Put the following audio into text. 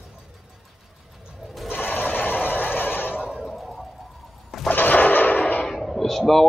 Deixa eu dar uma